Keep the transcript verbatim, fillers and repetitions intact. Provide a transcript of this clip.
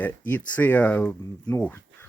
І це, ну,